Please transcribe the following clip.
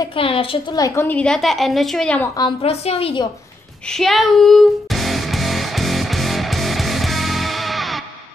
Al canale, lasciate un like, condividete e noi ci vediamo a un prossimo video. Ciao!